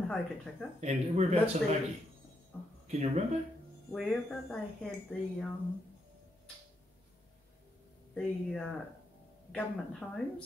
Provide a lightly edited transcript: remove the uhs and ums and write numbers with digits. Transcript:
Hokitika. And whereabouts in Hoki? Can you remember? Wherever they had the government homes.